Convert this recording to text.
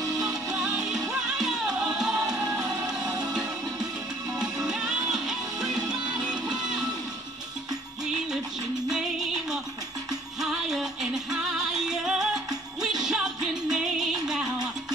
Somebody cry out. Now everybody clap. We lift your name up higher and higher. We shout your name now.